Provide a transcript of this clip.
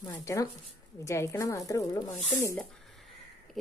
മാറ്റണം വിചാരിക്കണം മാത്രമേ ഉള്ളൂ, മാറ്റുന്നില്ല.